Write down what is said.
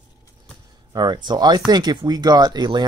Alright, so I think if we got a land